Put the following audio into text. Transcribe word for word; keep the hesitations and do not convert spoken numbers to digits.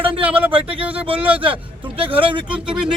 मॅडमनी आम्हाला बैठकीमध्ये बोलले होते, तुमचे घरं विकून तुम्ही.